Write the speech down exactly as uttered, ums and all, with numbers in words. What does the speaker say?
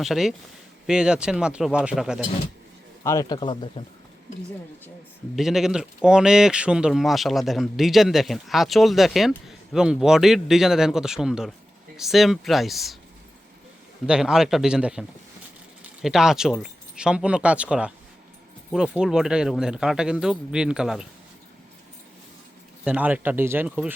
শাড়ি পেয়ে যাচ্ছেন মাত্র বারোশো টাকা। দেখেন আর একটা কালার দেখেন, ডিজাইনটা কিন্তু অনেক সুন্দর মাশাআল্লাহ। দেখেন ডিজাইন দেখেন, আঁচল দেখেন এবং বডির ডিজাইন দেখেন কত সুন্দর, সেম প্রাইস। দেখেন আরেকটা ডিজাইন দেখেন, এটা আঁচল সম্পূর্ণ কাজ করা, পুরো ফুল বডিটা এরকম। দেখেন কালারটা কিন্তু গ্রিন কালার। দেন আরেকটা ডিজাইন খুবই।